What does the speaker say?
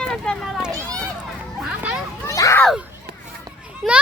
มันเป็นอะไรเหรอ เต้า